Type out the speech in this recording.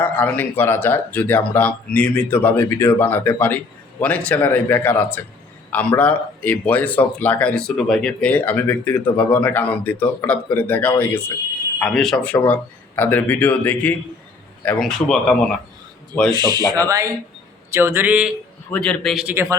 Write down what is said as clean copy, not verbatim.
Earning করা যায় যদি আমরা নিয়মিতভাবে ভিডিও বানাতে পারি। অনেক ছেলেরাই বেকার আছে। আমরা এই ভয়েস অফ লাখাইর ছোটো ভাইকে পেয়ে আমি ব্যক্তিগতভাবে অনেক আনন্দিত। হঠাৎ করে দেখা হয়ে গেছে। আমি সবসময় তাদের ভিডিও দেখি এবং শুভকামনা ভয়েস অফ লাখাই। সবাই চৌধুরী হুজুর পেজটিকে ফলো।